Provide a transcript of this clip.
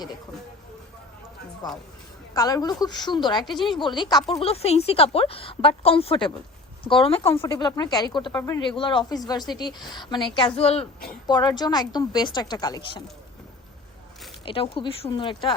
দেখুন, ওয়াও, কালারগুলো খুব সুন্দর। একটা জিনিস বলে দিই, কাপড়গুলো ফেন্সি কাপড় বাট কমফোর্টেবল, গরমে কমফোর্টেবল আপনারা ক্যারি করতে পারবেন। Regular office, varsity, মানে ক্যাজুয়াল পরার জন্য একদম বেস্ট একটা কালেকশন। এটাও খুবই সুন্দর একটা।